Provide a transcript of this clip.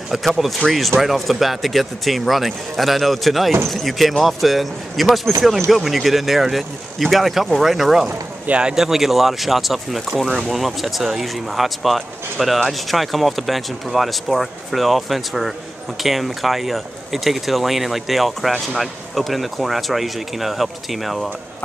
A couple of threes right off the bat to get the team running. And I know tonight you came off and you must be feeling good when you get in there. And you got a couple right in a row. Yeah, I definitely get a lot of shots up from the corner and warm-ups. That's usually my hot spot. But I just try and come off the bench and provide a spark for the offense for when Cam and Makai, they take it to the lane and like they all crash and I open in the corner. That's where I usually can help the team out a lot.